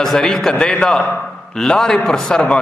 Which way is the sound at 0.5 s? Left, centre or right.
Centre.